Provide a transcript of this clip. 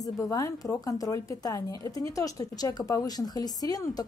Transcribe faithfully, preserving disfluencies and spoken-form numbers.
Забываем про контроль питания. Это не то, что у человека повышен холестерин, он